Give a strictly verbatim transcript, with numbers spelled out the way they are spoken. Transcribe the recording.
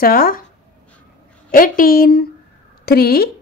eighteen, three.